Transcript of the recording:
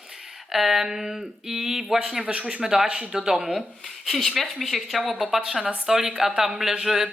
I właśnie weszłyśmy do Asi do domu i śmiać mi się chciało, bo patrzę na stolik, a tam leży